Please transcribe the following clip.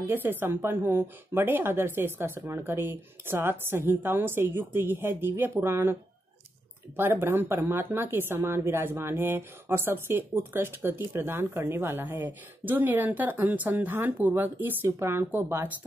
से संपन्न हो, बड़े आदर से इसका श्रवण करे। 7 संहिताओं से युक्त यह दिव्य पुराण पर ब्रह्म परमात्मा के समान विराजमान है और सबसे उत्कृष्ट गति प्रदान करने वाला है। जो निरंतर अनुसंधान पूर्वक इस पुराण को वाचता।